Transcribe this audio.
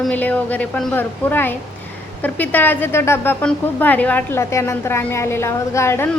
मिले वगैरे पण भरपूर आहे. तर पितळाचा तो डब्बा पण खूप भारी वाटला. त्यानंतर आम्ही आलेलो आहोत गार्डन.